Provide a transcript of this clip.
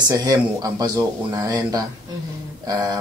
Sehemu ambazo unaenda.